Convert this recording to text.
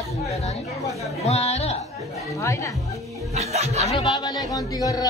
हुन्छ नानी, म आएर होइन, हाम्रो बाबाले गन्ती गरेर।